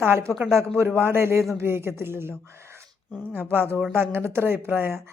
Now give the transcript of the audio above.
താളിപ്പൊക്കെ ഉണ്ടാക്കുമ്പോൾ ഒരുപാട് ഇലയൊന്നും ഉപയോഗിക്കത്തില്ലല്ലോ. അപ്പോൾ അതുകൊണ്ട് അങ്ങനത്തെ ഒരു അഭിപ്രായമാണ്.